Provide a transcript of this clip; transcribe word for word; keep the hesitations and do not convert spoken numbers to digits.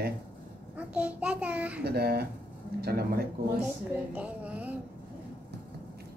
Oke, dadah. Dadah. Assalamualaikum. Waalaikumsalam.